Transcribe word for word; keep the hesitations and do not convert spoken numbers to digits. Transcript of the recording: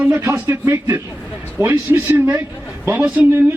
Kastetmektir. O ismi silmek, babasının elini